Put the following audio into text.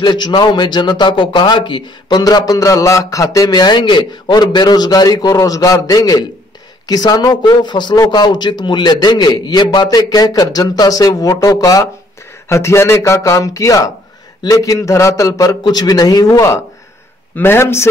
पिछले चुनाव में जनता को कहा कि 15-15 लाख खाते में आएंगे और बेरोजगारी को रोजगार देंगे, किसानों को फसलों का उचित मूल्य देंगे। ये बातें कहकर जनता से वोटों का हथियाने का काम किया, लेकिन धरातल पर कुछ भी नहीं हुआ। महम से।